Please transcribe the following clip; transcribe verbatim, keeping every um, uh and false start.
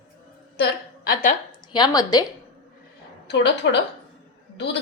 तर आता ह्यामध्ये थोडं थोडं दूध.